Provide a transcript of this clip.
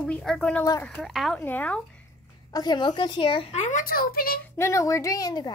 We are going to let her out now. Okay, Mocha's here. I want to open it. No, we're doing it in the grass.